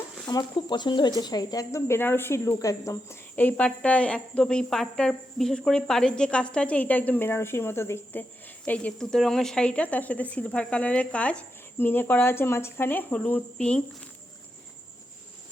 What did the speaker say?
আমার খুব পছন্দ হয়েছে শাড়িটা, একদম বেনারসির লুক একদম। এই পাড়টা একদম, এই পাড়টার বিশেষ করে পাড়ের যে কাজটা আছে এইটা একদম বেনারসির মতো দেখতে। এই যে তুতো রঙের শাড়িটা, তার সাথে সিলভার কালারের কাজ, মিনে করা আছে মাঝখানে, হলুদ পিঙ্ক।